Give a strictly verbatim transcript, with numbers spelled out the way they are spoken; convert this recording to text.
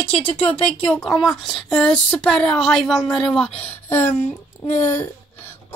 Kedi köpek yok ama e, süper hayvanları var. E, e,